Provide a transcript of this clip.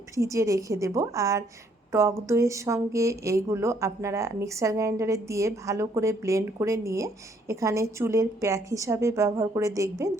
ফ্রিজে রেখে দেব। আর টক দইয়ের সঙ্গে এইগুলো আপনারা মিক্সার গ্রাইন্ডারে দিয়ে ভালো করে ব্লেন্ড করে নিয়ে এখানে চুলের প্যাক হিসাবে ব্যবহার করে দেখবেন।